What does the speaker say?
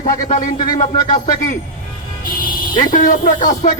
থাকে, তাহলে ইন্টারিম আপনার কাজটা কি? ইন্টারিম আপনার কাজটা?